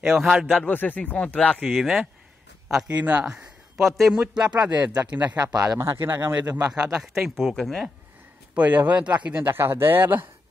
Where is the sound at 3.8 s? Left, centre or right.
Centre.